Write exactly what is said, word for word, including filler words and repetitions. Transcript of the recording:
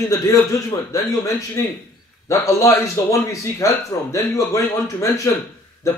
The Day of Judgment. Then you're mentioning that Allah is the one we seek help from. Then you are going on to mention the